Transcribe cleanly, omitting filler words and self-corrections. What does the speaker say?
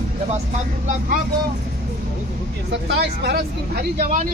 जब अशफाकुल्लाह खां को 27 बरस की भरी जवानी।